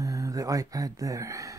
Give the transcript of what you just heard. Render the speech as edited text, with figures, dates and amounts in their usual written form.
The iPad there.